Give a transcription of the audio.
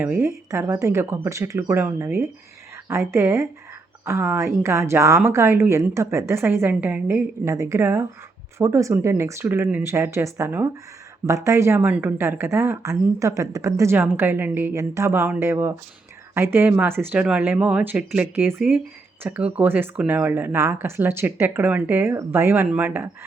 తర్వాత ఇంకా కొబ్బరి చెట్లు కూడా ఉన్నవి. అయితే ఇంకా జామకాయలు ఎంత పెద్ద సైజ్ అంటే అండి, నా దగ్గర ఫొటోస్ ఉంటే నెక్స్ట్ వీడియోలో నేను షేర్ చేస్తాను. బత్తాయి జామ అంటుంటారు కదా, అంత పెద్ద పెద్ద జామకాయలండి, ఎంత బాగుండేవో. అయితే మా సిస్టర్ వాళ్ళేమో చెట్లు ఎక్కేసి చక్కగా కోసేసుకునేవాళ్ళు. నాకు అసలు చెట్టు ఎక్కడం అంటే భయం అన్నమాట.